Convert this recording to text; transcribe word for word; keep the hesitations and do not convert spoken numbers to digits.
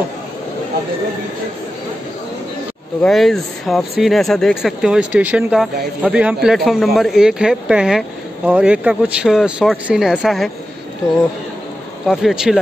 तो गाइज़ आप सीन ऐसा देख सकते हो स्टेशन का। अभी हम प्लेटफॉर्म नंबर एक है पे हैं और एक का कुछ शॉर्ट सीन ऐसा है, तो काफ़ी अच्छी।